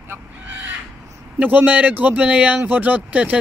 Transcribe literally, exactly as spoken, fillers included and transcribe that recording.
Nå kommer kampen igjen fortsatt.